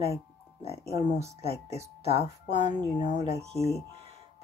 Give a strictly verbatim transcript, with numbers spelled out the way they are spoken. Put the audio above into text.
Like, like almost like the tough one, you know, like he.